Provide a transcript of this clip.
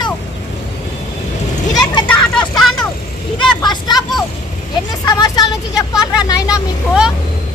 ఇదే పెద్ద auto stand, ఇదే బస్ స్టాప్. ఎన్ని సంవత్సరాల నుంచి చెప్పాలరా నాయనా మీకు?